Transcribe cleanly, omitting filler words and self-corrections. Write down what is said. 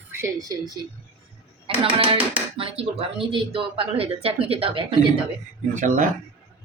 সেই সেই সেই। এখন আমার আর মানে কি বলবো, আমি নিজেই তো পাগল হয়ে যাচ্ছি, এখন খেতে হবে, এখন খেতে হবে। ইনশাল্লাহ।